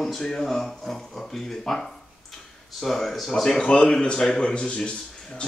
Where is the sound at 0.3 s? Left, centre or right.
Centre.